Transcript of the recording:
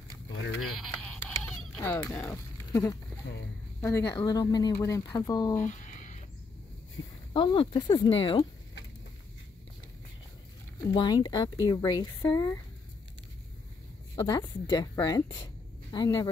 Let her rip. Oh no. Oh, they got a little mini wooden puzzle. Oh look, this is new. Wind up eraser. Oh, that's different. I never